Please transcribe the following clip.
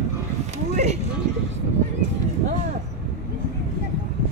Oui.